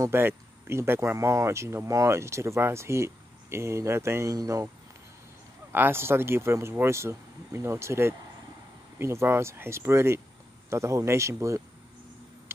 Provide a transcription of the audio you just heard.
Back around March, March until the virus hit and everything, I started to get very much worse, to that, virus has spread it throughout the whole nation, but.